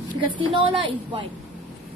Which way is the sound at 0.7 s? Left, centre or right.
Right.